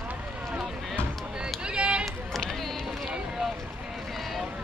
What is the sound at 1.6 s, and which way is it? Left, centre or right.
Run, right.